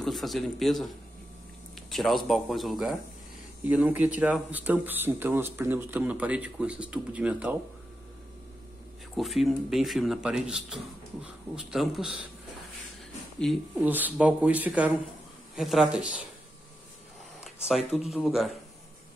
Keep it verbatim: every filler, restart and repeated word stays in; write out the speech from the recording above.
Quando fazer a limpeza, tirar os balcões do lugar, e eu não queria tirar os tampos, então nós prendemos o tampo na parede com esses tubos de metal. Ficou firme, bem firme na parede os, os, os tampos, e os balcões ficaram retráteis. Sai tudo do lugar.